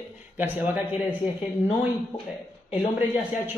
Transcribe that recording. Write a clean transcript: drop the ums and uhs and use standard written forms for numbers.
García Bacca quiere decir es que no, el hombre ya se ha hecho.